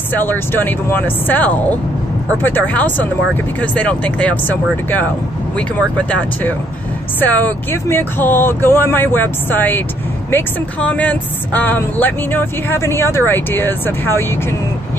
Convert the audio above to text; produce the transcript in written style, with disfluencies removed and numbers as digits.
Sellers don't even want to sell or put their house on the market because they don't think they have somewhere to go. We can work with that too. So give me a call, go on my website, make some comments, let me know if you have any other ideas of how you can